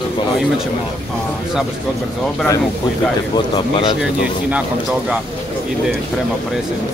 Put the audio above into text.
Imat ćemo saborski odbor za obranu koji daje mišljenje i nakon toga ide prema predsjednici.